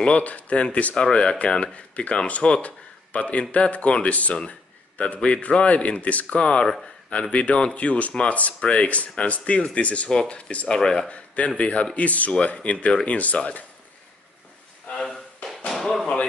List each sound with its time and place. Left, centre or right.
0.0 s speech: left
11.1 s speech: left
14.9 s a sound: centre
15.7 s speech: centre